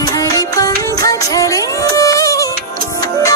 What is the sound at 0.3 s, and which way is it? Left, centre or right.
Music, centre.